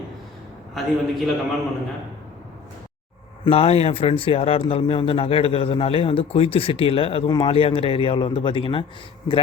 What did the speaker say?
அதையும் வந்து கீழே கமெண்ட் பண்ணுங்கள். நான் என் ஃப்ரெண்ட்ஸ் யாராக இருந்தாலுமே வந்து நகை எடுக்கிறதுனாலே வந்து குவைத்து சிட்டியில், அதுவும் மாலியாங்கிற ஏரியாவில் வந்து பார்த்திங்கன்னா.